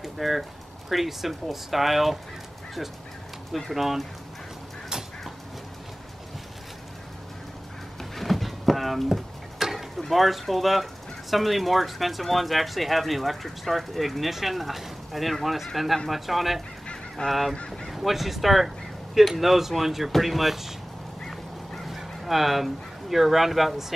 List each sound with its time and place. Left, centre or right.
0.0 s speech: centre
3.7 s speech: centre
8.0 s a sound: centre
9.9 s speech: centre
16.8 s goose: left
17.3 s speech: centre
21.8 s speech: centre